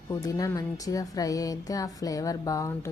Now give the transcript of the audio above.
పుదీనా మంచిగా ఫ్రై అయితే ఆ ఫ్లేవర్ బాగుంటుంది.